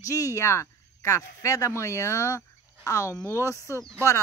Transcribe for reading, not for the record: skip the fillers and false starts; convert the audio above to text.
Dia, café da manhã, almoço, bora.